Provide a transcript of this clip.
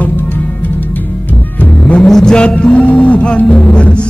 Memuja Tuhan.